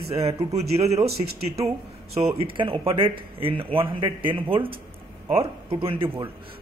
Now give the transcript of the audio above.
220062, so it can operate in 110 volt or 220 volt.